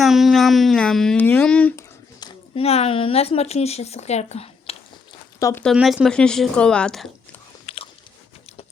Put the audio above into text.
Ням-ням-ням-ням. Найсмачніша цукерка. Тобто найсмачніший шоколад.